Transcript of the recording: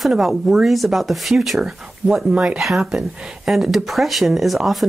About worries about the future, what might happen, and depression is often